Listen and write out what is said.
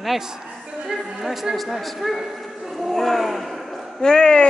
Nice. Nice, nice, nice. Yeah. Hey.